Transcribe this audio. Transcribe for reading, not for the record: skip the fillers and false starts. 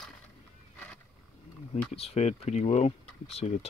I think it's fared pretty well. You can see the